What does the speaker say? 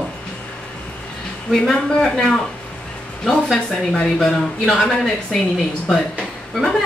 Remember, now, no offense to anybody, but you know, I'm not gonna say any names, but remember